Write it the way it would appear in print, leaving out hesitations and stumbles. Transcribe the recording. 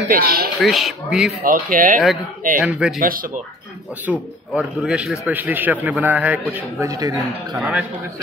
Fish, beef, egg and veggie soup. और दुर्गेश के लिए स्पेशली शेफ ने बनाया है कुछ वेजिटेरियन खाना।